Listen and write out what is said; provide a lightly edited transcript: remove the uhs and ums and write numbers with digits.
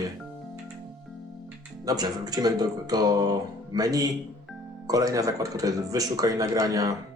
Dobrze, wrócimy do menu. Kolejna zakładka to jest wyszukaj nagrania.